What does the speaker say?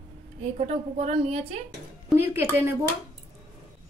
এই কটা উপকরণ নিয়েছি। পনির কেটে নেব।